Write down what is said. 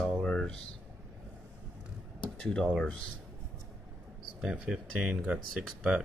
$2. Spent 15, got $6.